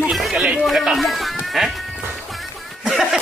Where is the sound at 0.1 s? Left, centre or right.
Centre.